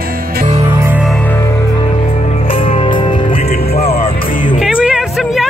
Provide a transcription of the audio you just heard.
We can plow our fields. Okay, we have some